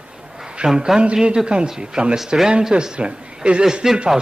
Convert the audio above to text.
From country to country, from strength to strength, is still possible.